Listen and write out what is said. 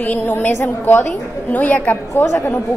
Només amb codi no hi ha cap cosa que no pugui.